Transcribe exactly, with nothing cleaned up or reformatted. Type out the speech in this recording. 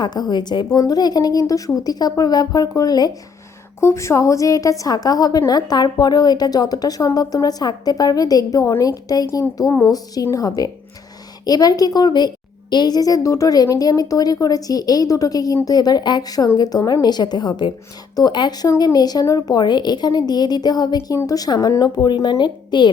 ছাঁকা হয়ে যায়। বন্ধুরা, এখানে কিন্তু সুতি কাপড় ব্যবহার করলে খুব সহজে এটা ছাঁকা হবে না, তারপরেও এটা যতটা সম্ভব তোমরা ছাঁকতে পারবে, দেখবে অনেকটাই কিন্তু মসৃণ হবে। এবার কি করবে, এই যে যে দুটো রেমেডি আমি তৈরি করেছি, এই দুটোকে কিন্তু এবার একসঙ্গে তোমার মেশাতে হবে। তো একসঙ্গে মেশানোর পরে এখানে দিয়ে দিতে হবে কিন্তু সামান্য পরিমাণে তেল।